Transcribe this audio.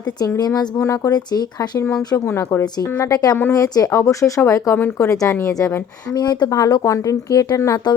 চিংড়ি মাছ ভুনা করেছি, খাসির মাংস ভুনা করেছি। রান্নাটা কেমন হয়েছে অবশ্যই সবাই কমেন্ট করে জানিয়ে যাবেন। আমি হয়তো ভালো কন্টেন্ট ক্রিয়েটার না, তবে।